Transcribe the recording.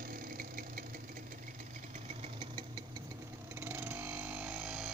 (no speech)